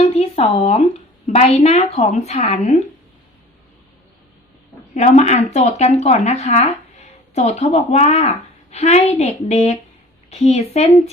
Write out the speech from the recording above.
ที่2ใบหน้าของฉัน เรามาอ่านโจทย์กันก่อนนะคะ โจทย์เขาบอกว่าให้เด็กๆขีดเส้น